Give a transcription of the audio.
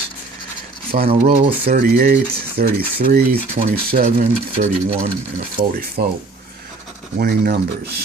Final row, 38, 33, 27, 31, and a 44. Winning numbers.